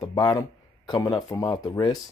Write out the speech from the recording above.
The bottom, coming up from out the wrist.